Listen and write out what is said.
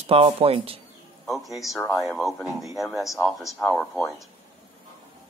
PowerPoint. Okay sir, I am opening the MS Office PowerPoint.